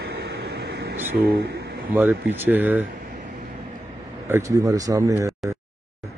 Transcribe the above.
सो हमारे पीछे है, एक्चुअली हमारे सामने है।